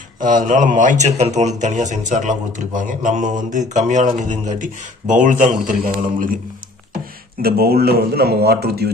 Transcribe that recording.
அதனால மாய்ச்சர் கண்ட்ரோலுக்கு தனியாக சென்சார்லாம் கொடுத்துருப்பாங்க. நம்ம வந்து கம்மியான இதுங்காட்டி பவுல் தான் கொடுத்துருக்காங்க நம்மளுக்கு. இந்த பவுலில் வந்து நம்ம வாட்டர் ஊற்றி.